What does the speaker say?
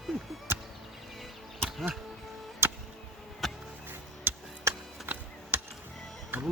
Heh.